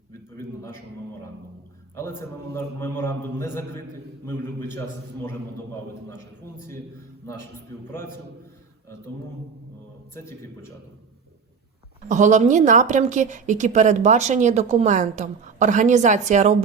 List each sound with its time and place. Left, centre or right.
0.1 s a sound: centre
2.0 s a man's voice: centre
7.9 s a man's voice: centre
10.2 s a man's voice: centre
12.0 s a woman's voice: right